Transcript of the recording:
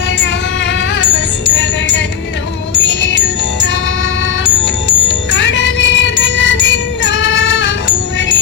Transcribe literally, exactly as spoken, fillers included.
ವಸ್ತ್ರಗಳನ್ನು ನೀಡುತ್ತಾ ಕಡಲೆ ಬೆಲ್ಲದಿಂದ.